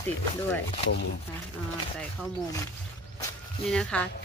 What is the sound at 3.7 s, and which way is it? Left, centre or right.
Speech, centre.